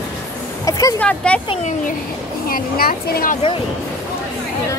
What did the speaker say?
It's because you got that thing in your hand and now it's getting all dirty.